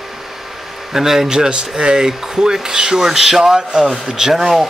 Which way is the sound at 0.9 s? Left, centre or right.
Centre.